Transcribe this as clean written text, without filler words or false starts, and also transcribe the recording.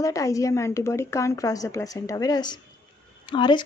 That IgM antibody can't cross the placenta, whereas Rh